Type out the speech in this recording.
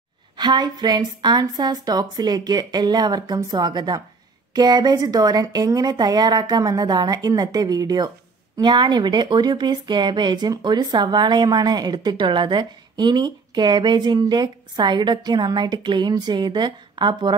Hi friends, ആൻസാസ് ടോക്സിലേക്ക് എല്ലാവർക്കും സ്വാഗതം. Cabbage തോരൻ എങ്ങനെ തയ്യാറാക്കാമെന്നതാണ് ഇന്നത്തെ വീഡിയോ. ഞാനിവിടെ ഒരു പീസ് കാബേജും ഒരു സവാളയുമാണ് എടുത്തിട്ടുള്ളത്. ഇനി കാബേജിന്റെ സൈഡൊക്കെ നന്നായിട്ട് ക്ലീൻ ചെയ്ത് ആ പുറ